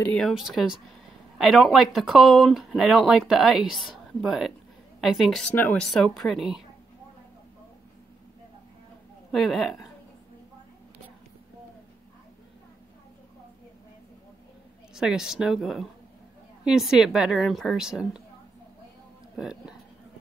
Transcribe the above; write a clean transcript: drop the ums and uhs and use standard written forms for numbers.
Videos because I don't like the cold and I don't like the ice, but I think snow is so pretty. Look at that. It's like a snow globe. You can see it better in person, but.